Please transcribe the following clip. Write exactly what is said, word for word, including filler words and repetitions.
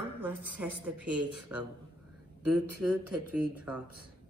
Let's test the pH level. Do two to three drops.